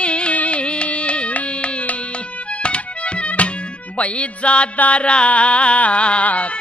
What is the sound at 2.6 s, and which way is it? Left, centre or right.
Music, left.